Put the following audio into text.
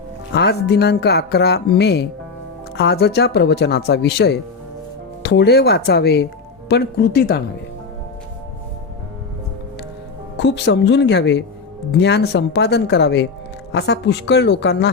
आज दिनांक 11 मे. आजच्या प्रवचनाचा विषय, थोडे वाचावे पण कृतीत आणावे. खूप समजून घ्यावे, ज्ञान संपादन करावे असा पुष्कळ लोकांना.